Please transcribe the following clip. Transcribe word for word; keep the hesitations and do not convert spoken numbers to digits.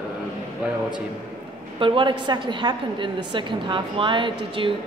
by our team. But what exactly happened in the second half? Why did you